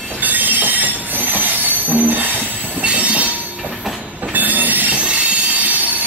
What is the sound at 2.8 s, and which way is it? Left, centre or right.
Train, right.